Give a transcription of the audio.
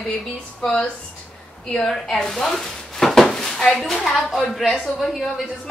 Baby's first year album. I do have a dress over here which is